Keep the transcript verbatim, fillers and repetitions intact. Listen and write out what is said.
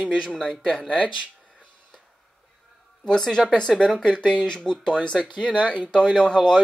Mesmo na internet. Vocês já perceberam que ele tem os botões aqui, né? Então ele é um relógio.